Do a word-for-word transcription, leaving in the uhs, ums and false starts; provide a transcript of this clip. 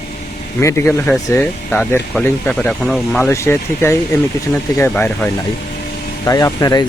Medical হয়েছে, তাদের calling paper এখনও মালয়েশিয়া থেকেই ইমিগ্রেশনের থেকে বাইর হয় নাই। তাই আপনারা।